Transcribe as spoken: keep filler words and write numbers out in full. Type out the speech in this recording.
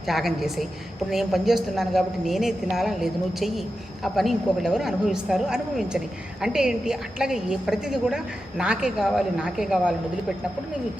త్యాగం చేసేయి. ఇప్పుడు నేను పని చేస్తున్నాను కాబట్టి నేనే తినాలని లేదు, నువ్వు చెయ్యి, ఆ పని ఇంకొకరు ఎవరు అనుభవిస్తారు, అనుభవించని. అంటే ఏంటి, అట్లాగే ఏ ప్రతిదీ కూడా నాకే కావాలి నాకే కావాలని వదిలిపెట్టినప్పుడు నువ్వు.